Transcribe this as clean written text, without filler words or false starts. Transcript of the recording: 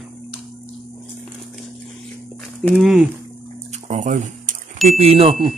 Okay. Pipino.